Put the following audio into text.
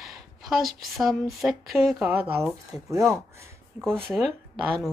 43 sec가 나오게 되고요. 이것을.